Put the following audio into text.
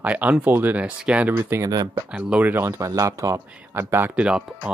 I unfolded and I scanned everything, and then I loaded it onto my laptop. I backed it up.